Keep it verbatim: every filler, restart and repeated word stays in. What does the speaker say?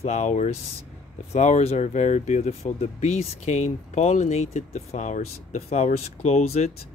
Flowers. The flowers are very beautiful. The bees came, pollinated the flowers. The flowers closed.